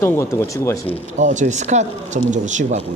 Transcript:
어떤 거 취급하십니까? 저희 스캇 전문적으로 취급하고.